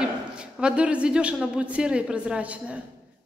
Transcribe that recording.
Водой разведешь, она будет серая и прозрачная.